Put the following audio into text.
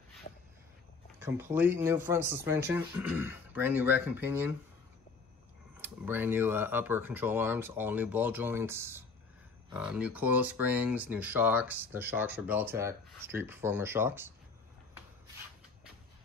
Complete new front suspension, brand new rack and pinion, brand new upper control arms, all new ball joints, new coil springs, new shocks. The shocks are Belltech Street Performer shocks.